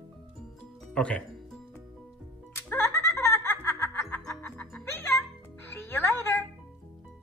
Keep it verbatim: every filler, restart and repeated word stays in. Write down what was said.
Okay. See ya. See you later.